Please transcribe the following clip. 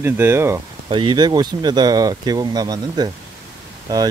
인데요. 250m 계곡 남았는데.